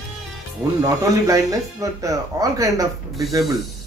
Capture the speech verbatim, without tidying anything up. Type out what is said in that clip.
Not only blindness but all kind of disabled.